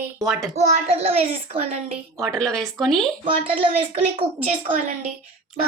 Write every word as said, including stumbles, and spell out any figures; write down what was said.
Water. వాటర్లో వేసేసుకోవాలండి. వాటర్లో వేసుకొని. వాటర్లో వేసుకుని కుక్ చేసుకోవాలండి.